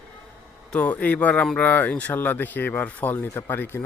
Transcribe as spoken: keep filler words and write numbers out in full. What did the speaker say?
তো এইবার আমরা ইনশাল্লাহ দেখি এবার ফল নিতে পারি কিনা।